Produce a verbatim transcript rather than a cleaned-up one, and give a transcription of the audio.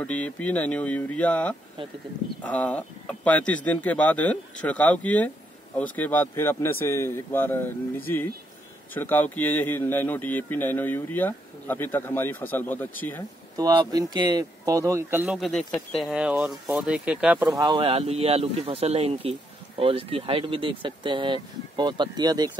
D A P nano urea हाँ पैंतीस दिन के बाद छिड़काव किए और उसके बाद फिर अपने से एक बार निजी छिड़काव किए यही nano D A P nano urea. अभी तक हमारी फसल बहुत अच्छी है। तो आप इनके पौधों के कल्लों के देख सकते हैं और पौधे के क्या प्रभाव है। आलू, ये आलू की फसल है इनकी और इसकी हाइट भी देख सकते हैं और पत्तियां देख सकते।